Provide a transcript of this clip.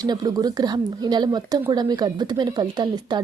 వచ్చినప్పుడు గురుగ్రహం ఈ నెల మొత్తం కూడా మీకు అద్భుతమైన ఫలితాలను ఇస్తాడు.